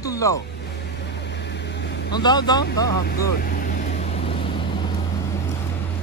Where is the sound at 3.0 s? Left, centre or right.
Left.